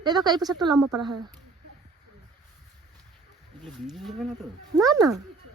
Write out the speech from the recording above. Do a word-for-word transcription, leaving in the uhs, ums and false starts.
এই দেখো, এই পাশে একটা লম্বা পাড়া। হ্যাঁ। এগুলো বীজ হয়ে যাবে না তো? না না।